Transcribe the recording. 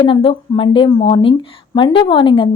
ನಮ್ಮದು Monday morning. Monday morning.